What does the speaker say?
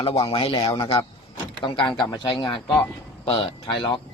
ระวังไว้ให้แล้วนะครับ ต้องการกลับมาใช้งานก็เปิดคลายล็อก